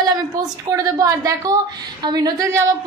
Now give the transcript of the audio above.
আমি পোস্ট করে দেবো। আর দেখো আমি নতুন জামা।